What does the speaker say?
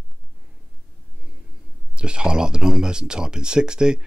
Just highlight the numbers and type in 60.